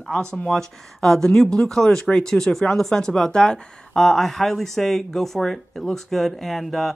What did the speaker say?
Awesome watch. The new blue color is great too, so if you're on the fence about that, I highly say go for it. It looks good, and